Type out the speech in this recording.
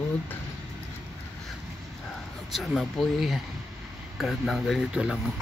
At sana po eh, kahit na ganito lang.